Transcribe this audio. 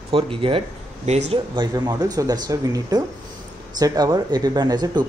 4 GHz based Wi-Fi module. So that's why we need to set our AP band as a 2.